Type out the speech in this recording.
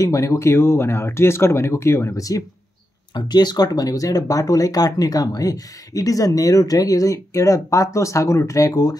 भनेको के हो भने, ट्रेस कट भनेको के हो भनेपछि ट्रेस कट भनेको चाहिँ एउटा बाटोलाई काट्ने काम हो है। It is a narrow track, यो चाहिँ एउटा पातलो साँघुरो ट्र्याक हो।